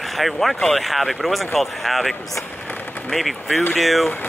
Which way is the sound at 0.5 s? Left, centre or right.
Centre.